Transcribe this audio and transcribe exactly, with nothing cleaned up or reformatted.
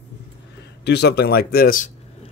Do something like this.